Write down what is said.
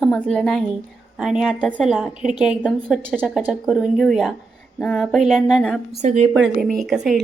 समजलं नाही. आणि आता चला खिडक्या एकदम स्वच्छ चकाचक करून घेऊया. पहिल्यांदा ना सगळे पडदे मी एका साईडला.